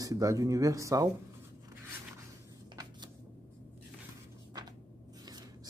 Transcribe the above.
Cidade Universal.